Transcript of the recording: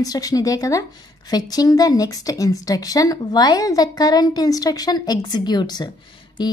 Instruction ఇదే కదా, fetching the next instruction while the current instruction executes. ఈ